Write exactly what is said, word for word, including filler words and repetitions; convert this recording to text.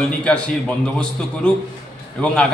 নিকাশির বন্দোবস্ত করুক এবং।